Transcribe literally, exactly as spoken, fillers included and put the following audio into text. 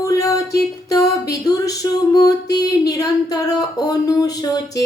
চিত্ত বিদুর্ষুমতি নিরন্তর অনুশোচে।